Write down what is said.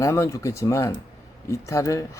하면 좋겠지만 이탈을